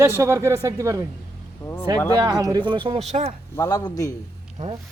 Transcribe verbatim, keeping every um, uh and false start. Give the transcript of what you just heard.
দেড়শো বার করে চেক দিতে পারবেন। চেক দেওয়া আহামরি কোনো সমস্যা? বালা বুদ্ধি। হ্যাঁ।